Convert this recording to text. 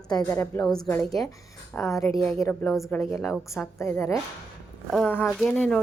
ಇದ್ದಾರೆ ಬ್ಲೌಸ್ಗಳಿಗೆ, ರೆಡಿಯಾಗಿರೋ ಬ್ಲೌಸ್ಗಳಿಗೆಲ್ಲ ಹುಕ್ಸ್ ಹಾಕ್ತಾ ಇದ್ದಾರೆ. ಹಾಗೇನೆ.